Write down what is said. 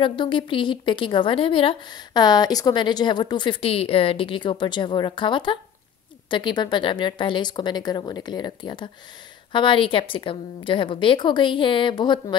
रख दूँगी। Pre heat baking oven है मेरा, इसको मैंने जो है वो 250 डिग्री के ऊपर जो है वो रखा हुआ था। तकरीबन 15 मिनट पहले इसको मैंने गर्म होने के लिए रख दिया था। हमारी कैप्सिकम जो है वो बेक हो गई है, बहुत।